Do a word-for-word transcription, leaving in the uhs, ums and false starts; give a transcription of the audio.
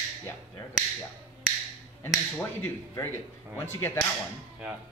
Yeah, there it goes. Yeah. And then so what you do, very good. Okay. Once you get that one, Yeah.